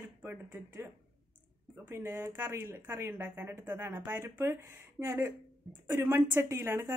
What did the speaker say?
അരപ്പെടുത്തിട്ട് പിന്നെ കറി ഉണ്ടാക്കാൻ എടുത്തതാണ്. അപ്പോൾ അരപ്പ് ഞാൻ ഒരു മൺചട്ടിയിലാണ്.